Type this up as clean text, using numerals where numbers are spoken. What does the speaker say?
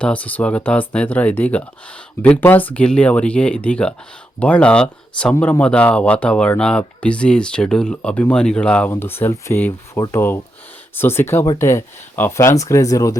ಸುಸ್ವಾಗತ. ಸ್ನೇಹಿತರ, ಇದೀಗ ಬಿಗ್ ಬಾಸ್ ಗಿಲ್ಲಿ ಅವರಿಗೆ ಇದೀಗ ಬಹಳ ಸಂಭ್ರಮದ ವಾತಾವರಣ, ಬ್ಯುಸಿ ಶೆಡ್ಯೂಲ್, ಅಭಿಮಾನಿಗಳ ಒಂದು selfie photo, so ಸಿಕ್ಕಾಪಟ್ಟೆ ಫ್ಯಾನ್ಸ್ ಕ್ರೇಜ್ ಇರೋದ್ರಿಂದ.